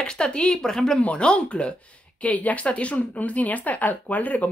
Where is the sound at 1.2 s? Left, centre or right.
Left.